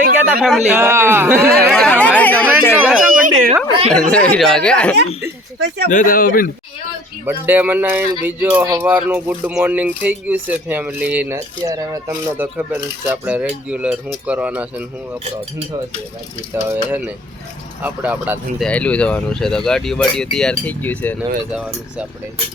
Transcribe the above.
ગયા તા family. Birthday મનાવીને બીજો સવારનું ગુડ મોર્નિંગ થઈ ગયું છે ફેમિલી. ને અત્યારે હવે તમને તો ખબર જ છે આપણે રેગ્યુલર શું કરવાના છે ને શું આપણો ધંધો છે. બાકી તો હવે છે ને આપણે આપણા ધંધે હાલ્યું જવાનું છે. તો ગાડીઓ બાડીઓ તૈયાર થઈ ગયું છે અને હવે જવાનું છે આપણે.